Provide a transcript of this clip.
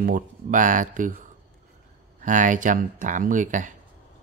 134 280k.